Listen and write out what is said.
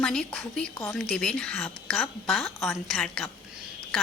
মানে খুবই কম দেবেন, হাফ কাপ বা 1/3 কাপ।